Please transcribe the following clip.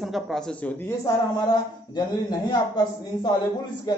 का प्रोसेस होती है। ये सारा हमारा जनरली नहीं आपका इनसॉल्युबल इसके।